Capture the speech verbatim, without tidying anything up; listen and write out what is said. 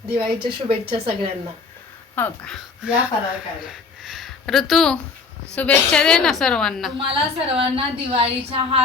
दिवाळीच्या शुभेच्छा सगळ्यांना. हो का? या फराळ खायला. ऋतू, शुभेच्छा दे ना सर्वांना. तुम्हाला सर्वांना दिवाळीच्या.